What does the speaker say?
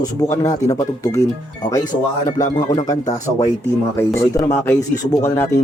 Subukan na natin na patugtugin. Okay, so hahanap lamang ako ng kanta sa YT, mga KC. So ito na, mga KC, subukan na natin.